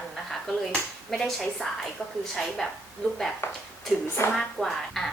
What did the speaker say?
นะคะ ก็เลยไม่ได้ใช้สายก็คือใช้แบบรูปแบบถือซะมากกว่าอ่ะ